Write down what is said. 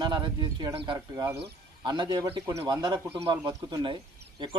Arrest చేయడం correct కాదు. అన్న చేయబట్టి కొన్ని వందల కుటుంబాలు బతుకుతున్నాయి. ఎక్కడ.